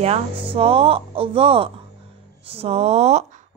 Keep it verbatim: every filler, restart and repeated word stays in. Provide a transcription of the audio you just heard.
Ya, so, zo, so.